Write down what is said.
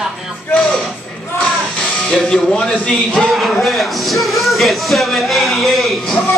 If you want to see David Ricks get 788.